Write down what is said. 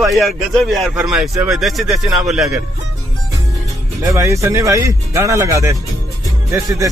भाई यार गजब यार फरमाइश है भाई, देसी देसी ना बोलिया कर। ले भाई सन्नी भाई गाना लगा दे देसी देसी।